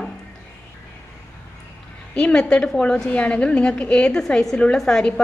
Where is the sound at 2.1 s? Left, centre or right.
Centre.